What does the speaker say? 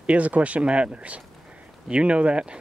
Is a question that matters. You know that.